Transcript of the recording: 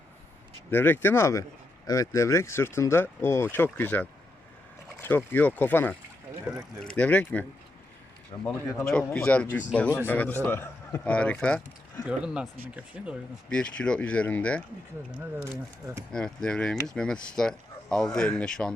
Levrek değil mi abi? Evet, levrek sırtında. Oo, çok güzel. Çok yok kofana. Levrek, levrek. Levrek mi? Ben balık yakalayamam ama Çok güzel bir balık. Evet. Harika. Gördüm ben senin kepçeyi de o yüzden. 1 kilo üzerinde. Bir kilo üzerine levreğimiz. Evet. Evet, levreğimiz. Mehmet Usta aldı eline şu an.